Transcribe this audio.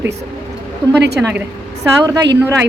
Piece ತುಂಬಾ ಚೆನ್ನಾಗಿದೆ. 1250.